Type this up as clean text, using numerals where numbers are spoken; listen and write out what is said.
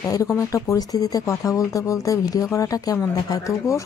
এরকম একটা পরিস্থিতিতে কথা বলতে বলতে ভিডিও করাটা কেমন দেখায়, তবুও।